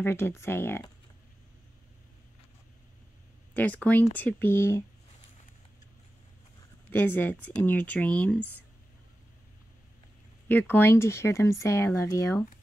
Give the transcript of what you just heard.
Never did say it. There's going to be visits in your dreams. You're going to hear them say, I love you.